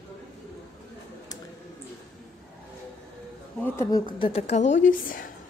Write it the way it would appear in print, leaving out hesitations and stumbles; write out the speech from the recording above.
А это был когда-то колодец.